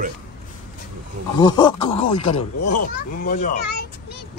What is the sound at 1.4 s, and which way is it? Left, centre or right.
Speech, centre.